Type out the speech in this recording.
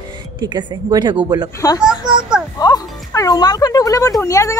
ঠিক আছে, গৈ থাকোঁ ব'লক। ৰুমালখন থ'বলৈ বৰ ধুনীয়া জেগা।